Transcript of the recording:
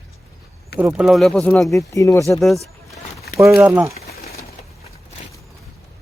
रोपं लावल्यापासून अगदी 3 वर्षातच फळधारणा.